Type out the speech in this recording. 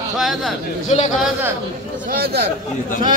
6000 6000 6000।